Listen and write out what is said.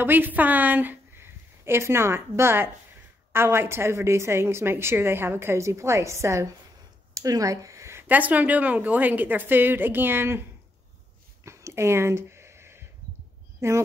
They'll be fine if not, but I like to overdo things, make sure they have a cozy place. So anyway, that's what I'm doing. I'm going to go ahead and get their food again, and then we'll